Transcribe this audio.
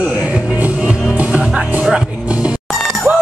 That's right.